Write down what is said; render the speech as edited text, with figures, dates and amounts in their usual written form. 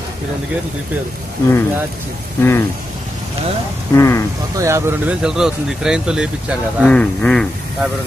ఈ రెండు గేట్లు రిపేరు. మొత్తం 52,000 చిల్లర అవుతుంది. క్రైన్ తో లేపించాం కదా, 52.